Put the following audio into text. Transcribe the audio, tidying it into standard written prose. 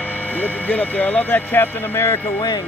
Looking good up there. I love that Captain America wing.